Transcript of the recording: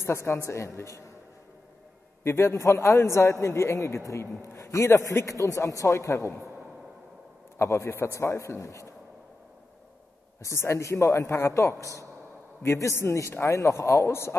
Das ganz ähnlich. Wir werden von allen Seiten in die Enge getrieben. Jeder flickt uns am Zeug herum. Aber wir verzweifeln nicht. Es ist eigentlich immer ein Paradox. Wir wissen nicht ein noch aus,